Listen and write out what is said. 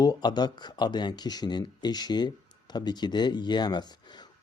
Bu adak adayan kişinin eşi tabii ki de yiyemez.